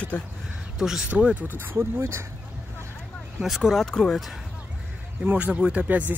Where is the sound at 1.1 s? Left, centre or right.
Right.